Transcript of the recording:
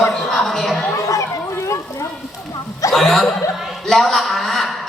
ขึ้นมาเมื่อกี้ อะไรนะ แล้วละอา